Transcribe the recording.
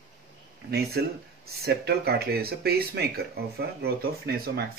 Nasal septal cartilage is a pacemaker of a growth of nasomaxillary.